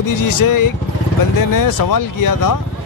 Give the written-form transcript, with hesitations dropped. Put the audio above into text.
मोदी जी से एक बंदे ने सवाल किया था।